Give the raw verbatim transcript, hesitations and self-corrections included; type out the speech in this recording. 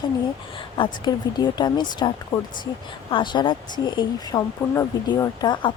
নিয়ে আজকের ভিডিওটা আমি স্টার্ট করছি। আশা রাখছি এই সম্পূর্ণ ভিডিওটা।